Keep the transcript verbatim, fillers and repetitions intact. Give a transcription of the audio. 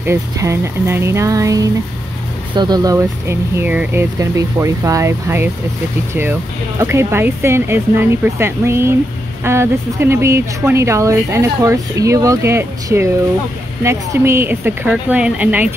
Is ten ninety-nine. So the lowest in here is gonna be forty-five, highest is fifty-two. Okay, bison is ninety percent lean. Uh, this is gonna be twenty dollars, and of course you will get two. Next to me is the Kirkland, a nineteen.